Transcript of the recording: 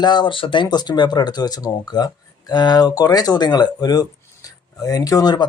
എല്ലാ വർഷത്തെയും question paper എടുത്ത് വെച്ച് നോക്കുക. കുറേ ചോദ്യങ്ങൾ, എനിക്ക് തോന്നുന്നു ഒരു